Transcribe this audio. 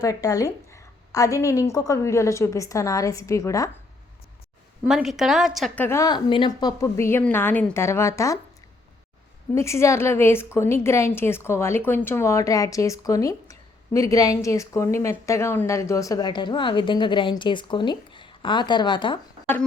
పెట్టాలి. అది నేను ఇంకొక వీడియోలో చూపిస్తాను ఆ రెసిపీ కూడా. మనకి ఇక్కడ చక్కగా మినప్పప్పు బియ్యం నానిన తర్వాత మిక్సీ జార్లో వేసుకొని గ్రైండ్ చేసుకోవాలి. కొంచెం వాటర్ యాడ్ చేసుకొని మీరు గ్రైండ్ చేసుకోండి. మెత్తగా ఉండాలి దోశ బ్యాటరు. ఆ విధంగా గ్రైండ్ చేసుకొని ఆ తర్వాత.